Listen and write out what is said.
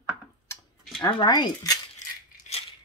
All right.